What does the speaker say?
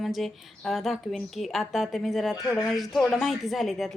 म्हणजे दाखवेन की आता आता मी जरा थोडं म्हणजे थोडं माहिती झाली त्यातलं.